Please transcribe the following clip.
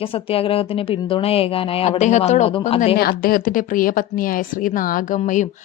സത്യാഗ്രഹത്തിന് പിന്തുണയേകാനായി അദ്ദേഹത്തോടൊപ്പം തന്നെ അദ്ദേഹത്തിന്റെ പ്രിയപത്നിയായ ശ്രീ നാഗമ്മയും.